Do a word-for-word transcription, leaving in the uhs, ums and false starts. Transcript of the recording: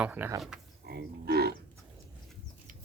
นะครับ